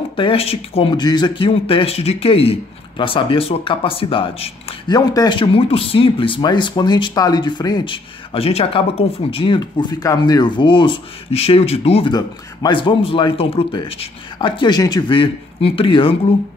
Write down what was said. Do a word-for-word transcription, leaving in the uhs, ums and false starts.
Um teste que, como diz aqui, um teste de Q I, para saber a sua capacidade. E é um teste muito simples, mas quando a gente tá ali de frente, a gente acaba confundindo por ficar nervoso e cheio de dúvida. Mas vamos lá então para o teste. Aqui a gente vê um triângulo.